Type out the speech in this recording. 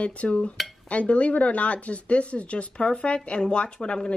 And believe it or not, just this is just perfect. And watch what I'm gonna